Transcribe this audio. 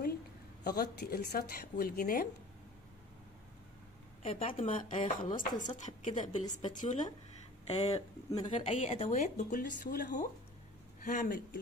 أغطي السطح والجناب. بعد ما خلصت السطح بكده بالسباتيولا من غير اي أدوات بكل سهولة اهو هعمل.